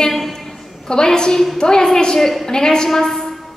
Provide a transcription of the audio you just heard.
小林東也選手、お願いします。